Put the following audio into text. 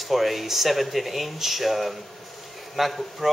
For a 17-inch MacBook Pro.